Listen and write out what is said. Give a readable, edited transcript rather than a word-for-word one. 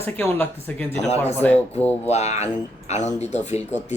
কেমন লাগতেছে গেঞ্জিটা পরার পরে? আমার কাছেও খুব আনন্দিত ফিল করতেছি।